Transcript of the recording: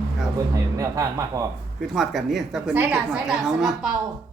ครับ เพิ่นให้แนวทางมาพร้อม คือทอดกันนี่ถ้าเพิ่น ใส่ละ คือทอด ใส่ละ ไทเฮาเนาะ ซาลาเปา